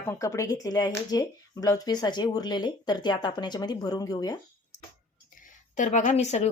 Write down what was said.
आपण कपडे घेतलेले आहे जे ब्लाऊज पीसाचे उरलेले, तर ते आता आपण याच्यामध्ये भरून घेऊया. तर बघा, मी सगळे.